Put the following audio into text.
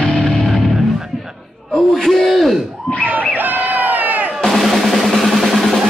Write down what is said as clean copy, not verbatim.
Overkill!